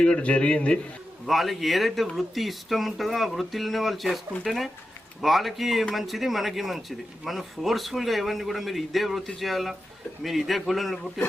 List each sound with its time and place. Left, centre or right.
0.0 s a man's voice: left
1.3 s speech: centre